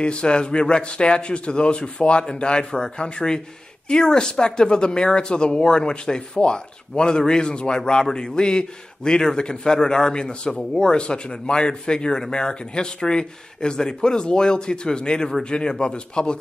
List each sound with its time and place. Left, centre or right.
0.0 s speech: left